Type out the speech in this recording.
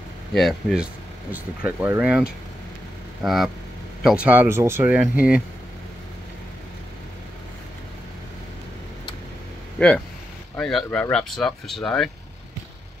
Yeah, it is the correct way around. Peltata's also down here. Yeah, I think that about wraps it up for today.